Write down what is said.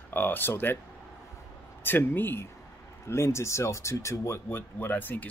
So that, to me, lends itself to what I think is.